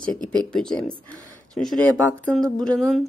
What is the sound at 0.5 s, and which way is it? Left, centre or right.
A woman's voice, centre.